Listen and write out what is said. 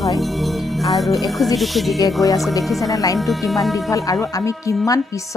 হয়। আৰু এখুজি দুখুজিকৈ গৈ আছোঁ। দেখিছেনে লাইনটো কিমান দীঘল আৰু আমি কিমান পিছত।